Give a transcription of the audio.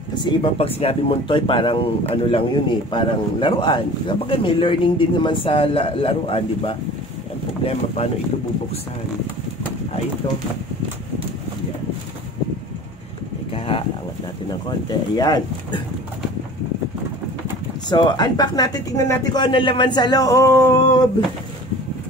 Kasi iba pag sinabi mong toy, parang ano lang yun eh, parang laruan. Kapag may learning din naman sa laruan, di ba? Ang problema, paano ito bubuksan? Ah, ito. Ayan. Teka, angat natin ng konti. Ayan. So, unpack natin, tingnan natin kung ano laman sa loob.